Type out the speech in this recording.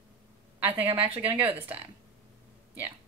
I think I'm actually gonna go this time. Yeah.